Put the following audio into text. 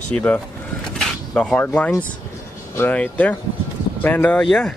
See the hard lines right there. And yeah,